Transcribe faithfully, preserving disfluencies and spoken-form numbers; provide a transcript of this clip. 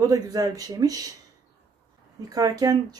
O da güzel bir şeymiş. Yıkarken.